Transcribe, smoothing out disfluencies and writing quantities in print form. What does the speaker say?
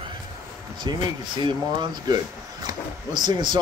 You see me? You can see the morons? Good. Let's sing a song.